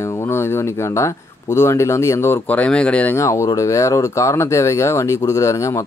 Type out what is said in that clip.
ஒன்றும் இது பண்ணிக்க வேண்டாம். புது வண்டியில் வந்து எந்த ஒரு குறையுமே கிடையாதுங்க. அவரோட வேற ஒரு காரண தேவைக்காக வண்டி கொடுக்குறாருங்க.